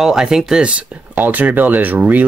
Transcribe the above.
I think this alternate build is really